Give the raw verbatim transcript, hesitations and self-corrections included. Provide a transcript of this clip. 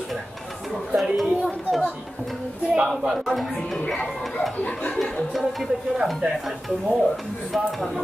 二人欲しい。頑張る。おちゃらけたキャラみたいな人もお母さんの。